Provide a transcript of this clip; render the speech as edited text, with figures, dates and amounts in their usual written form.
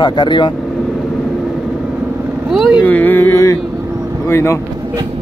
Acá arriba. Uy, uy, uy, uy. Uy, no.